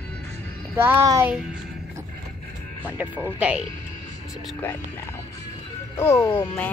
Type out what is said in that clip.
Bye. Wonderful day. Subscribe now. Oh man.